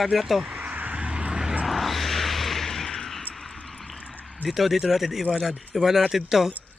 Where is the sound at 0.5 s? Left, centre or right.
Right.